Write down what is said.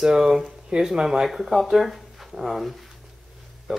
So here's my microcopter. The